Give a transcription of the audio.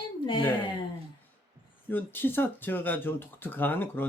네. 이건 티셔츠가 좀 독특한 그런.